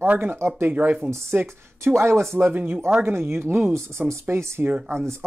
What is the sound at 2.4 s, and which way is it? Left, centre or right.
Speech, right.